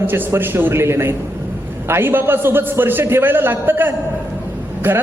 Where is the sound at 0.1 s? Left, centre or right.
Right.